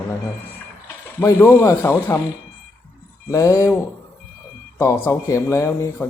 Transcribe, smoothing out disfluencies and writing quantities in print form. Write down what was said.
นะครับ ไม่รู้ว่าเขาทำ แล้ว ตอกเสาเข็มแล้วนี่เขา